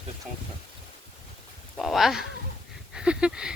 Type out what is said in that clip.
সমস্যা। বাবা।